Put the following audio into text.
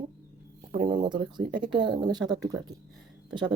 পরিমাণ মতো রাখছি, এক একটা মানে 7-8 টুকরা আর কি। তো 7-8।